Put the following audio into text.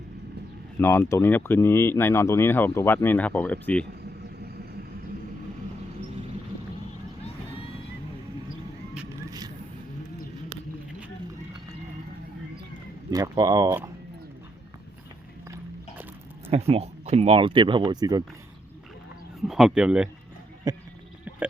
นอนตรงนี้นะครับคืนนี้นายนอนตรงนี้นะครับผมตัววัดนี่นะครับผม FC นี่ครับก็เอา มองคุณมองเราเต็มแล้วครับผมสีตน มองเต็มเลย